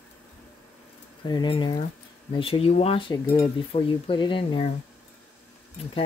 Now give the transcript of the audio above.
Put it in there. Make sure you wash it good before you put it in there. Okay.